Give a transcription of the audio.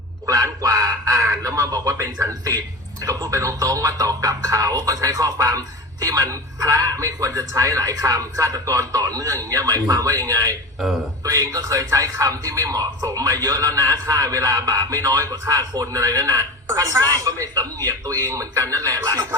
6 ล้านกว่าอ่านแล้วมาบอกว่าเป็นฉันสิทธิ์ก็พูดไปตรงๆว่าตอบกลับเขาก็ใช้ข้อความที่มันพระไม่ควรจะใช้หลายคำฆาตกรต่อเนื่องอย่างเงี้ยหมายความว่ายังไง เออ ตัวเองก็เคยใช้คำที่ไม่เหมาะสมมาเยอะแล้วนะฆ่าเวลาบาปไม่น้อยกว่าฆ่าคนอะไรนั่นน่ะท่านก็ไม่สำเนียกตัวเองเหมือนกันนั่นแหละหลาย